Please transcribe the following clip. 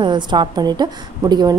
Start பண்ணிவிட்டு முடிக்க வேணும்.